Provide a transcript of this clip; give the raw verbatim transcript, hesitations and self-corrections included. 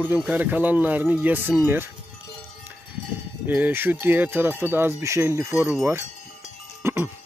Vurdum karı kalanlarını yesinler. Ee, şu diğer tarafta da az bir şey liforu var.